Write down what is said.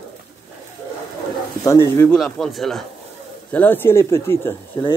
Attendez, je vais vous la prendre celle-là. Celle-là aussi, elle est petite. Celle-là,